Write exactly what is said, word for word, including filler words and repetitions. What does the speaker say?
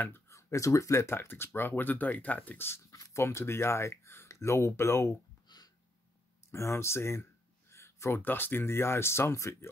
Where's the Ric Flair tactics, bro? Where's the dirty tactics? Thumb to the eye, low blow. You know what I'm saying? Throw dust in the eye, something, yo.